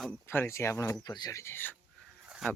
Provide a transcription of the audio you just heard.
ફરીથી આપણે ઉપર ચડી જઈશું. આ.